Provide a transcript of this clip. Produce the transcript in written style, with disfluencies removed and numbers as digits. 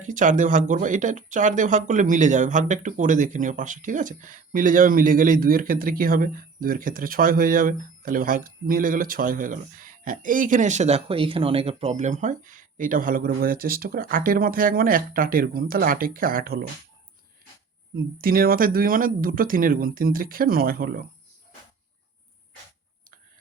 কি 4 দিয়ে ভাগ করবো, এটা 4 দিয়ে ভাগ করলে মিলে যাবে, ভাগটা একটু করে দেখে নিও পাশে, ঠিক আছে, মিলে যাবে। মিলে গেলেই দুইয়ের ক্ষেত্রে কী হবে, দুইয়ের ক্ষেত্রে 6 হয়ে যাবে, তাহলে ভাগ মিলে গেলে 6 হয়ে গেল। হ্যাঁ, এইখানে এসে দেখো এইখানে অনেকের প্রবলেম হয়, এইটা ভালো করে বোঝার চেষ্টা করে। আটের মাথায় 1 মানে একটা আটের গুণ, তাহলে আট একে 8 হলো। তিনের মাথায় 2 মানে দুটো তিনের গুণ, তিন ত্রিক্ষে 9 হলো।